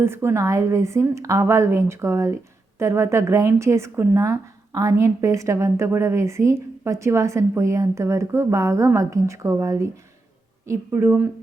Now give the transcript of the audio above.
Spoon oil వేసి ఆవాలు వేయించుకోవాలి. తర్వాత గ్రైండ్ చేసుకున్న ఆనియన్ పేస్ట్ అవంతా కూడా వేసి పచ్చివాసన పోయేంత వరకు బాగా మగ్గించుకోవాలి. ఇప్పుడు.